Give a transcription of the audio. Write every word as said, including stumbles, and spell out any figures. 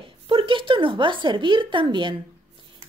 Porque esto nos va a servir también.